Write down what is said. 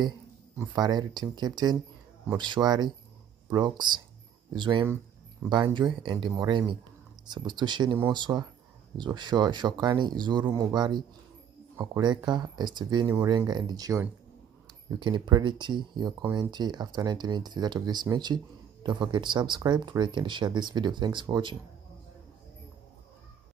Mfareri team captain, Murshwari, Blocks, Zwem, Mbanjwe and Moremi. Substitution: Moswa, Shokani, Zuru, Mubari, Makuleka, Steven Murenga and John. You can predict your comment after 90 minutes result of this match. Don't forget to subscribe, to like and share this video. Thanks for watching.